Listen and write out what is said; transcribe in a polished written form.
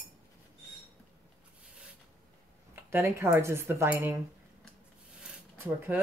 That encourages the veining to occur.